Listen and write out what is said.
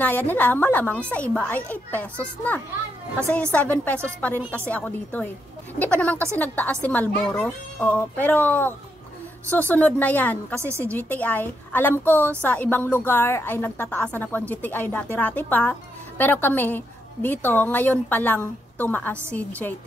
Binayad nila, malamang sa iba ay 8 pesos na. Kasi 7 pesos pa rin kasi ako dito eh. Hindi pa naman kasi nagtaas si Marlboro. Oo, pero susunod na yan kasi si GTI, alam ko sa ibang lugar ay nagtataasan na po ang GTI dati-rati pa. Pero kami dito ngayon pa lang tumaas si GTI.